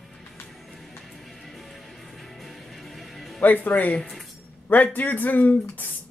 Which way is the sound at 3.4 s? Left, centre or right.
Left.